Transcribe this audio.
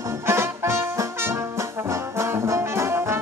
(no speech)